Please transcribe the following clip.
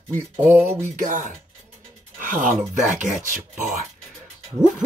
We all we got. Holla back at you, boy. Whoop.